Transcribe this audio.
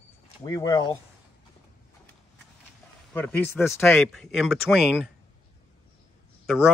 We will put a piece of this tape in between the row.